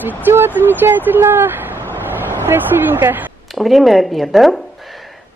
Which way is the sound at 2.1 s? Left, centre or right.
Right.